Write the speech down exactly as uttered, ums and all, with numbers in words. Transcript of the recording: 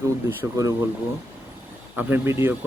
উদ্দেশ্য করে বলবো, আপনি ভিডিও।